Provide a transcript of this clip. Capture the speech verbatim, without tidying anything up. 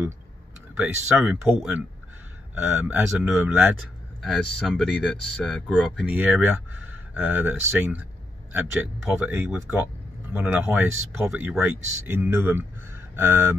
But it's so important um, as a Newham lad, as somebody that's uh, grew up in the area, uh, that has seen abject poverty. We've got one of the highest poverty rates in Newham. Um,